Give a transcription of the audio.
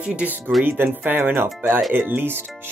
If you disagree, then fair enough, but at least